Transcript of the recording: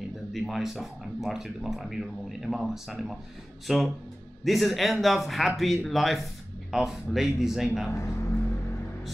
The demise of martyrdom of Amir al-Mu'minin, Imam Hassan, Imam. So this is end of happy life of Lady Zainab.